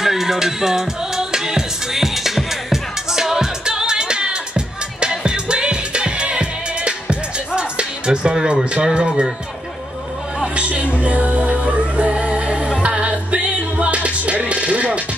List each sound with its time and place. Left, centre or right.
0.0 s music: centre
10.4 s music: right